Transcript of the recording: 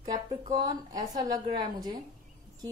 Capricorn, ऐसा लग रहा है मुझे कि